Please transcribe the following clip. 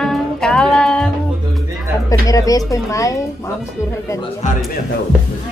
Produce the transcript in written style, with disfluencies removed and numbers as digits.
Kalan, primeira vez foin mai, maun tuur hela di'ak. Hari ini tahu.